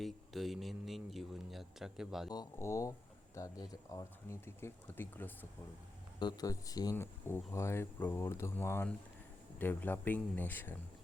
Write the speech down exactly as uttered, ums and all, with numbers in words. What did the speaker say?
দৈনন্দিন জীবনযাত্রাকে ও তাদের অর্থনীতিকে ক্ষতিগ্রস্ত করবে। ভারত ও চীন উভয় প্রবর্ধমান ডেভেলপিং নেশন।